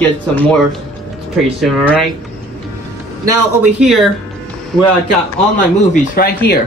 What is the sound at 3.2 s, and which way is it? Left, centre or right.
Speech, centre.